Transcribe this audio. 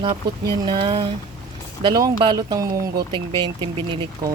Lapot niya na. Dalawang balot ng munggo, tig 20 binili ko.